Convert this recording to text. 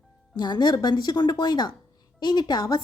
ഞാൻ നിർബന്ധിച്ച് കൊണ്ടുപോയതാ. എന്നിട്ട്.